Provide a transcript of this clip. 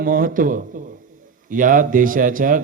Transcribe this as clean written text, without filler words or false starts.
महत्व या देशाच्या.